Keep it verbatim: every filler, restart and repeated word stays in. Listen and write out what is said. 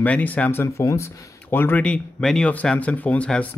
Many Samsung phones already, many of Samsung phones has